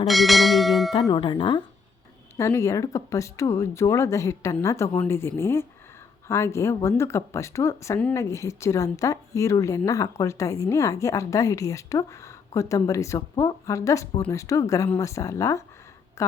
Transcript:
ಮಾಡೋ ವಿಧಾನ ಹೇಗೆ ಅಂತ ನೋಡೋಣ. ನಾನು 2 ಕಪ್ಪಷ್ಟು ಜೋಳದ ಹಿಟ್ಟನ್ನು ತಗೊಂಡಿದ್ದೀನಿ. ಹಾಗೆ 1 ಕಪ್ಪಷ್ಟು ಸಣ್ಣಗೆ ಹೆಚ್ಚಿರೋಂಥ ಈರುಳ್ಳಿಯನ್ನು ಹಾಕ್ಕೊಳ್ತಾ ಇದ್ದೀನಿ. ಹಾಗೆ ಅರ್ಧ ಹಿಡಿಯಷ್ಟು ಕೊತ್ತಂಬರಿ ಸೊಪ್ಪು, ಅರ್ಧ ಸ್ಪೂನಷ್ಟು ಗರಂ ಮಸಾಲ,